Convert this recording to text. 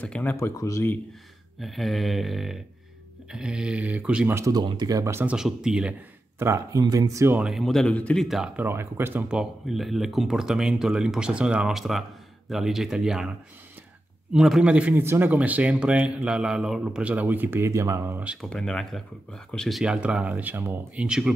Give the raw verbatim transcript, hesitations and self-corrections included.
Che non è poi così, eh, eh, così mastodontica, è abbastanza sottile tra invenzione e modello di utilità, però ecco, questo è un po' il, il comportamento, l'impostazione della nostra della legge italiana. Una prima definizione, come sempre, l'ho presa da Wikipedia, ma si può prendere anche da qualsiasi altra, diciamo, enciclopedia.